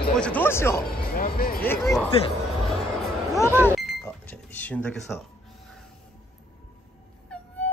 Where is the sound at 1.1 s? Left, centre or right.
Left.